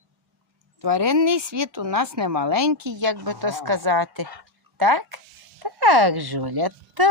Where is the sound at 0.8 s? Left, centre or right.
Right.